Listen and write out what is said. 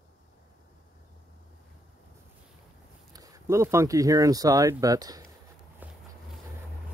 A little funky here inside, but